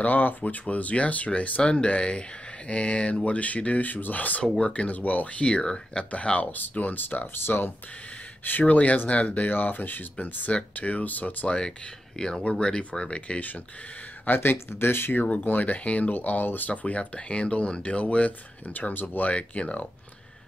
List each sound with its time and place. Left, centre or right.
0.0 s speech: left
1.6 s speech: left
4.6 s speech: left
6.5 s speech: left
7.4 s speech: left
8.5 s speech: left
9.5 s speech: left
10.7 s speech: left
11.4 s speech: left
14.2 s speech: left
15.2 s speech: left
16.1 s speech: left
19.3 s speech: left